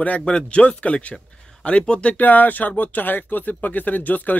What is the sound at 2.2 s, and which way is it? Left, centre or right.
Speech, left.